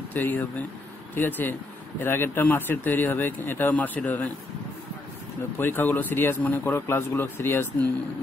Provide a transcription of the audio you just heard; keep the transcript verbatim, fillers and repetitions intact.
তৈরি হবে, ঠিক আছে? এর আগেরটা মার্কশিট তৈরি হবে, এটাও মার্কশিট হবে। পরীক্ষাগুলো সিরিয়াস মনে করো, ক্লাসগুলো সিরিয়াস।